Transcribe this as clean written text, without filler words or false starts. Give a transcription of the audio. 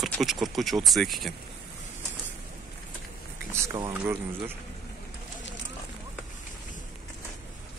43 43 32 экен. Дискаларын көрдүңүздөр.